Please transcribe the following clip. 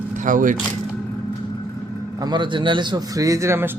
ଥାଉ ଏଠି। ଆମର ଜେନେରାଲି ସବୁ ଫ୍ରିଜ୍ରେ ଆମେ।